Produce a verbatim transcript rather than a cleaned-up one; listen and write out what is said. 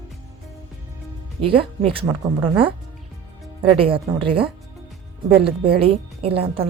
ಈಗ mix ಮಾಡ್ಕೊಂಬಿಡೋಣ. Ready ಆಯ್ತು ನೋಡ್ರಿ. ಈಗ ಬೆಲ್ಲದ ಬೇಳೆ ಇಲ್ಲ ಅಂತಂದ್ರೆ.